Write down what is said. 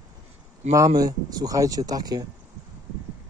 Mamy, słuchajcie, takie.